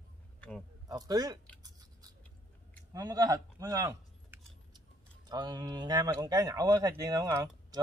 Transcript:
Ừ. Ký nó mới có thịt mới ngon. Còn ngay mà con cá nhỏ quá khai chiên đâu ngon.